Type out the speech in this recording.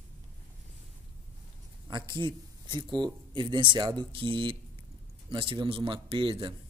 Aqui ficou evidenciado que nós tivemos uma perda.